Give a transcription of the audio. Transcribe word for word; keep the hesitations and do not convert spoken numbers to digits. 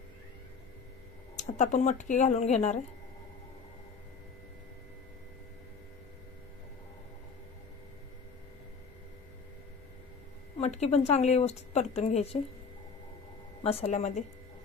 आता आपण मटकी घालून घेणार आहे. मटकी पण चांगली व्यवस्थित परतून घ्यायची मसाल्यामध्ये.